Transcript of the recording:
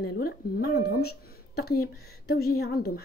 الأولى ما عندهمش تقييم. توجيهي عندهم.